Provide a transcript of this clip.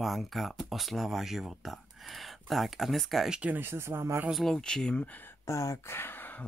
Vánka, oslava života. Tak a dneska ještě, než se s váma rozloučím, tak